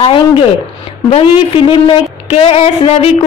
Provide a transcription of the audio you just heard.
आएंगे। वही फिल्म में KS Ravi.